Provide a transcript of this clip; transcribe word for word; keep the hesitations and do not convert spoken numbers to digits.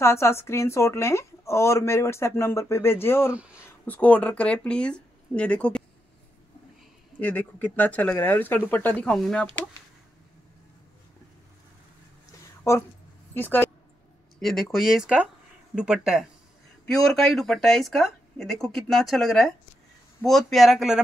साथ साथ स्क्रीनशॉट लें और मेरे व्हाट्सएप नंबर पे भेजें और उसको ऑर्डर करें प्लीज़। ये देखो, ये देखो कितना अच्छा लग रहा है। और इसका दुपट्टा दिखाऊंगी मैं आपको। और इसका ये देखो, ये इसका दुपट्टा है, प्योर का ही दुपट्टा है इसका। ये देखो कितना अच्छा लग रहा है, बहुत प्यारा कलर है।